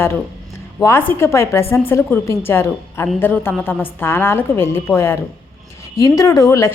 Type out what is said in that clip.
వాసికపై ప్రశంసలు కురిపించారు. అందరూ తమ తమ స్థానాలకు వెళ్ళిపోయారు. ఇంద్రుడు.